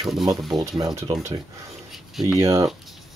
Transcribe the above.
What the motherboard's mounted onto. The